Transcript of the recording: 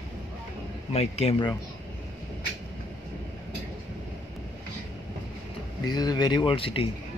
My camera. This is a very old city.